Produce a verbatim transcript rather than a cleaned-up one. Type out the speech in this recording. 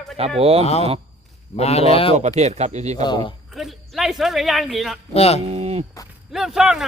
ครับผม เอา เอา มา คนรอ แล้ว ทั่วประเทศครับ FC ครับผม คือไล่สดไปอย่างดีเนาะ เออ เริ่มซ่องนะ